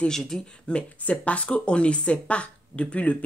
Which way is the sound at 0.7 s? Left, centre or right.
Left.